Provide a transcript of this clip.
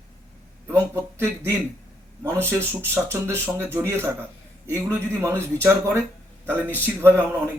এবং প্রত্যেক দিন মানুষের সুখ স্বাচ্ছন্দ্যের সঙ্গে জড়িয়ে থাকা, এইগুলো যদি মানুষ বিচার করে তাহলে নিশ্চিতভাবে আমরা অনেক।